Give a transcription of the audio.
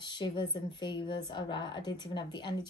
Shivers and fevers. All right, I didn't even have the energy.